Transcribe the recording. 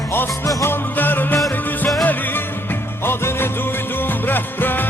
Aslıhan derler güzelim, adını duydum rehber.